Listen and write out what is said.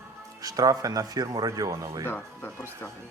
Штрафи на фірму Радіонової. Да, про стягнення.